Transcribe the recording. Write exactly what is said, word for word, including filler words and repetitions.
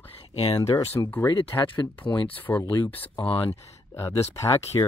And there are some great attachment points for loops on uh, this pack here.